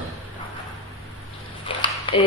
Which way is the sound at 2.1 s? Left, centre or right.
Centre.